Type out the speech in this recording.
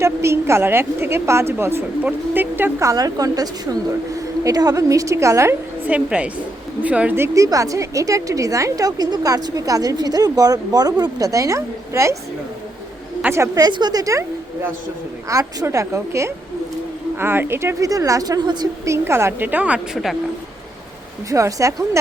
এটা pink colour, 1 থেকে 5 বছর, প্রত্যেকটা কালার কন্ট্রাস্ট সুন্দর। এটা হবে মিষ্টি colour, same price. Viewers দেখতেই পাচ্ছেন এটা একটা ডিজাইন, এটাও কিন্তু কারচুপি কাজের ভিতরে বড় গ্রুপটা, তাই না? প্রাইস? আচ্ছা, প্রাইস কত এটার? 800 টাকা, ওকে। আর এটার ভিতর লাস্ট ওয়ান হচ্ছে পিঙ্ক কালারটা, এটাও 800 টাকা। ভিউয়ার্স এখন।